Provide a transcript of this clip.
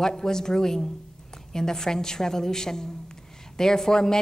What was brewing in the French Revolution. Therefore,